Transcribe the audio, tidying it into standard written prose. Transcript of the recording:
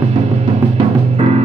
(no speech)